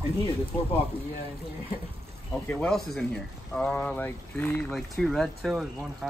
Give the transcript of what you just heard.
In here, there's 4 pacu. Yeah, in here. Okay, what else is in here? Like three, like 2 red tails, 1 high.